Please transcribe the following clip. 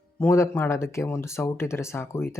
ಮೋದಕ್ ಮಾಡೋದಕ್ಕೆ ಒಂದು ಸೌಟಿದ್ರೆ ಸಾಕು. ಈ.